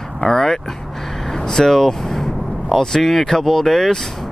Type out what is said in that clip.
Alright, so I'll see you in a couple of days.